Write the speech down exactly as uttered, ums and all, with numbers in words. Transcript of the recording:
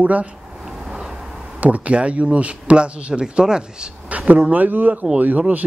Porque hay unos plazos electorales. Pero no hay duda, como dijo Rocío,